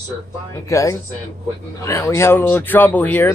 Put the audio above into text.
Okay. Now we have a little trouble here.